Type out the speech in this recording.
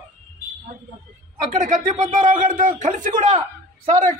అక్కడ కత్తి పద్మారావు గారితో కలిసి కూడా సార్.